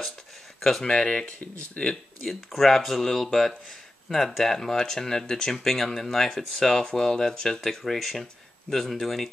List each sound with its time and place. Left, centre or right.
0.6 s speech: centre
0.8 s speech: left
1.8 s speech: left
2.2 s speech: centre
6.8 s speech: centre